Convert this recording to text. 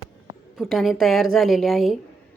फुटाणे तयार झालेले आहे.